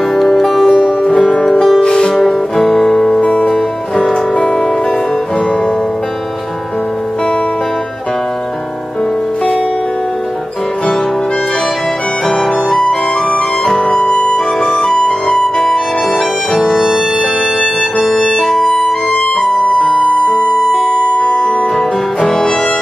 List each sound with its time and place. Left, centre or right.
0.1 s music: centre
1.8 s music: centre
2.2 s music: centre
3.2 s music: left
3.4 s music: centre
4.1 s music: left
13.8 s music: left
16.5 s music: centre
20.0 s music: left
21.1 s music: left
21.7 s music: centre